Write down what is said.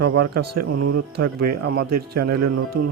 সবার কাছে অনুরোধ থাকবে, আমাদের চ্যানেলে নতুন।